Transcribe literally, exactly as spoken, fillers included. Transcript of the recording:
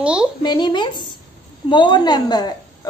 Many means more number.